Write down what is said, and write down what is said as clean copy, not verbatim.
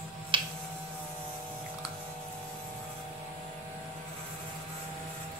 (no speech)